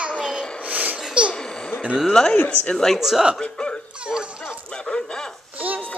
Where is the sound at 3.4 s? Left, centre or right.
Centre.